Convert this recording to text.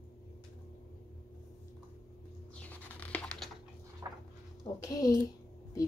Okay, be